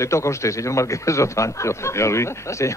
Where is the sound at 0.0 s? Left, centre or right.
Left.